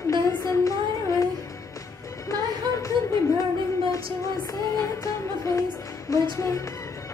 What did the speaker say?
Dance the night away. My heart could be burning, but you won't see it on my face. Watch me.